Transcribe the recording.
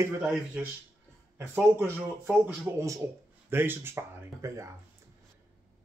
We het eventjes en focussen we ons op deze besparing per jaar.